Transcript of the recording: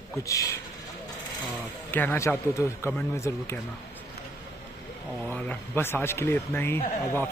कुछ कहना चाहते हो तो कमेंट में ज़रूर कहना। और बस आज के लिए इतना ही। अब आप।